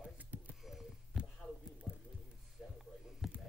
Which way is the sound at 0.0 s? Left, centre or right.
Right.